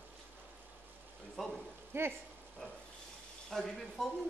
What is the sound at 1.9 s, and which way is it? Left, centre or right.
Speech, right.